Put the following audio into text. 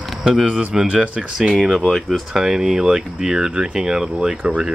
There's this majestic scene of like this tiny like deer drinking out of the lake over here.